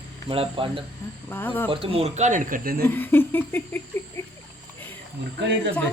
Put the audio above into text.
നമ്മളെ പണ്ട് കുറച്ച് മുറുക്കാൻ എടുക്കട്ടെ, മുറുക്കാൻ എടുത്ത.